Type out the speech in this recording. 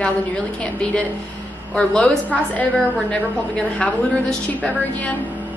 You really can't beat it. Our lowest price ever. We're never probably gonna have a litter this cheap ever again.